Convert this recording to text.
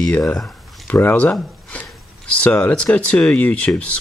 Browser. So let's go to YouTube.